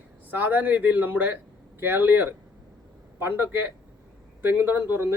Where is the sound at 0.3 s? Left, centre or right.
Right.